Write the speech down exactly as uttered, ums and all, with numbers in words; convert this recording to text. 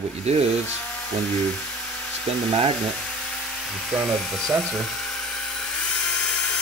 What you do is when you spin the magnet in front of the sensor,